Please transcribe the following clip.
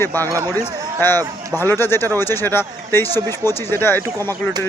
বাংলা মরিচ ভালোটা যেটা রয়েছে সেটা 23, 24, 25, যেটা একটু কমা কোয়ালিটির।